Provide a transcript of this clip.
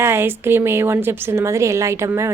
Ice cream, A1 chips இந்த மாதிரி எல்லா ஐட்டமுமே.